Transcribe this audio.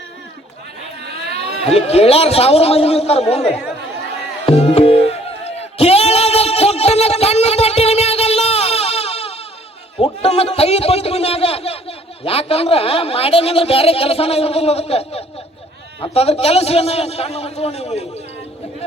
ಅಲ್ಲಿ ಕೇಳ್ಯಾರ ಸಾವಿರ ಮಂದಿ ನಿಂತಾರ ಮುಂದೆ. ಕೇಳದ ಕುಟ್ಟನ ಕಣ್ಣು ತೊಟ್ಟಿನ ಮ್ಯಾಗಲ್ಲ, ಕುಟ್ಟನ ಕೈ ತೊಟ್ಟಿನ ಮ್ಯಾಗ. ಯಾಕಂದ್ರ ಮಾಡ್ಯಾನಂದ್ರ ಬೇರೆ ಕೆಲಸನ ಇರುದಿಲ್ಲ ಅದಕ್ಕೆ. ಮತ್ತ ಅದ್ರ ಕೆಲಸ ಏನ? ಕಣ್ಣು ಮುಚ್ಕೊಂಡು.